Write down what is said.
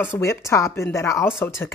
Whipped topping that I also took